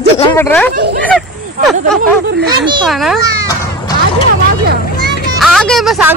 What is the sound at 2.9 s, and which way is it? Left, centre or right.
Speech, centre.